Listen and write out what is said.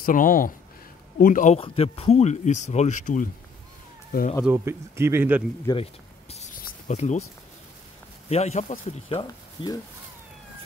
Restaurant. Und auch der Pool ist Rollstuhl, also gehbehindertengerecht. Psst, was ist denn los? Ja, ich habe was für dich, ja. Hier.